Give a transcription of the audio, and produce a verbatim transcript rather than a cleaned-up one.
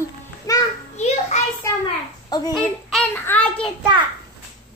Now you hide somewhere. Okay. And, and I get that.